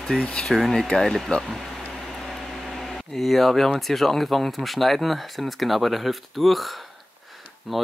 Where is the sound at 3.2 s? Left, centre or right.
Centre.